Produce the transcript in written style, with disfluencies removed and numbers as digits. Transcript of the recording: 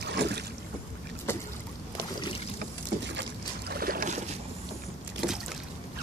(no speech)